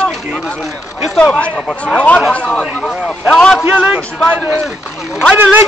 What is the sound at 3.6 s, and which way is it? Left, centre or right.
A man's voice, right.